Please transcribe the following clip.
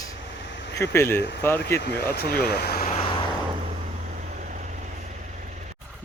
Küpeli fark etmiyor, atılıyorlar.